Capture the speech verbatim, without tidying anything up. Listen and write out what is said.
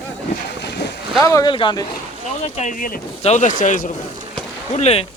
काय भाव गेले कांदे? चौदा चाळीस गेले. चौदाशे चाळीस रुपये. कुठले?